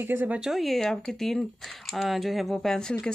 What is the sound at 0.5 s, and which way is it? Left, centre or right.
Speech, centre.